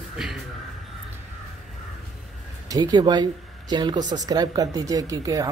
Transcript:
ठीक है भाई, चैनल को सब्सक्राइब कर दीजिए क्योंकि हम।